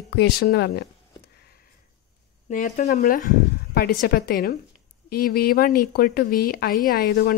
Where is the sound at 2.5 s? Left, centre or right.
Left.